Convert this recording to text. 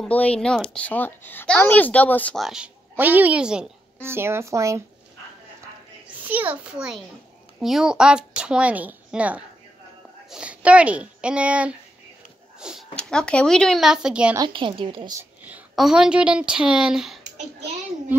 Blade, no. I'm gonna use double slash. What are you using? Searing Flame. Seal Flame. You have 20. No. 30. And then, okay, we're doing math again. I can't do this. 110 Again.